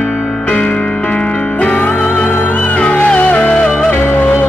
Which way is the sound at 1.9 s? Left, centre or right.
Left.